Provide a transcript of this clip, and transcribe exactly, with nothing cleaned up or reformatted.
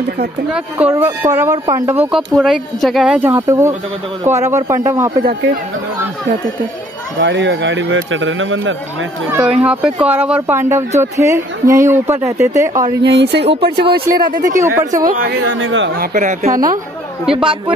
दिखाते हैं। कौरव कौरव और पांडवों का पूरा एक जगह है जहाँ पे वो कौरव और पांडव वहाँ पे जाके रहते थे। गाड़ी गाड़ी पे चढ़ रहे ना बंदर। तो यहाँ पे कौरव और पांडव जो थे यहीं ऊपर रहते थे और यहीं से ऊपर से वो इसलिए रहते थे कि ऊपर से वो आगे जाने का वहाँ पे रहते है ना। ये बात।